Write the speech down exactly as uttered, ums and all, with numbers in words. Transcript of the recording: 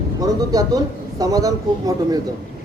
परंतु त्यातून समाधान खूप मोठं मिळतं.